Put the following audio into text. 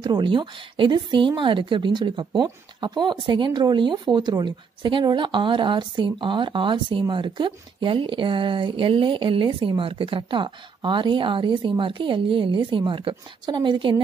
ரோலையும் எது சேமாக இருக்குது அப்படின்னு சொல்லி பார்ப்போம். அப்போது second ரோலையும் fourth ரோலையும், second ரோவில் R R same, R R சேமாக இருக்குது, L LA LA சேமாக இருக்குது. கரெக்டாக? ஆர்ஏ ஆர்ஏ சேமாக இருக்குது, எல்ஏ எல்ஏ சேமாக இருக்குது. ஸோ நம்ம இதுக்கு என்ன